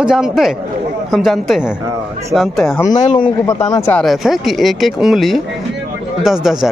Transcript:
जानते हैं, हम जानते हैं, हम नए लोगों को बताना चाह रहे थे कि एक एक उंगली 10-10 हजार।